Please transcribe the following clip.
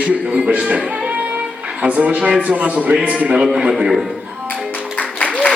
Вечірка, вибачте. А залишаються у нас українські народні мотиви.